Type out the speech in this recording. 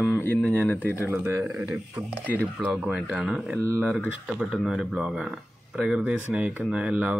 ഇന്ന് ഞാൻ എത്തിയിട്ടുള്ളത് ഒരു പുതിയൊരു ബ്ലോഗുമായിട്ടാണ്. എല്ലാവർക്കും ഇഷ്ടപ്പെട്ടുന്ന ഒരു ബ്ലോഗാണ്. പ്രകൃതിയെ സ്നേഹിക്കുന്ന എല്ലാവരും.